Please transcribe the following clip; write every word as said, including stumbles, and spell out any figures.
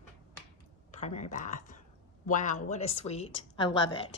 Primary bath. Wow, what a suite. I love it.